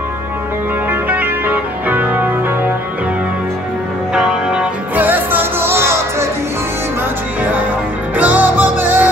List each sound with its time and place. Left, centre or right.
0.8 s music: right
4.1 s music: centre
4.9 s music: right
8.2 s music: right